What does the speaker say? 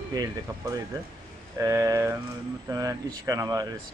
Değildi, kapalıydı. Muhtemelen iç kanama riski.